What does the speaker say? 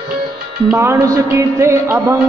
माणुसकीचे abhang.